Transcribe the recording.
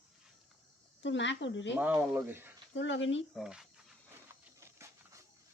তোর মা কোডি রে? মা আমার লগে। তোর লগে নি? হ্যাঁ।